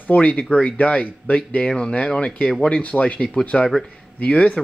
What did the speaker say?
40-degree day beat down on that. I don't care what insulation he puts over it. The earth.